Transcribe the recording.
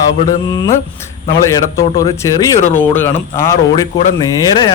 അവിടുന്ന് നമ്മൾ ഇടത്തോട്ടൊരു ചെറിയൊരു റോഡ് കാണും. ആ റോഡിൽ കൂടെ നേരെ.